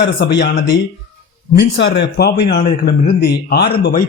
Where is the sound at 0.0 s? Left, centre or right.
Left.